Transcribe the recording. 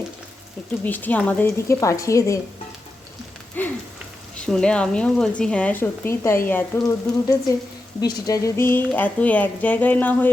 একটু বৃষ্টি আমাদের এদিকে পাঠিয়ে দে। শুনে আমিও বলছি হ্যাঁ সত্যিই তাই, এত রোদ্দুর উঠেছে, বৃষ্টিটা যদি এত এক জায়গায় না হয়ে।